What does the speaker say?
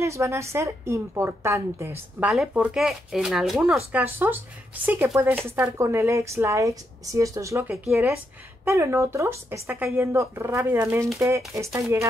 Van a ser importantes, ¿vale? Porque en algunos casos sí que puedes estar con el ex, la ex, si esto es lo que quieres, pero en otros está cayendo rápidamente, está llegando.